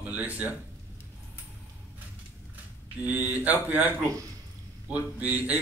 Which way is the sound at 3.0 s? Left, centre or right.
Right.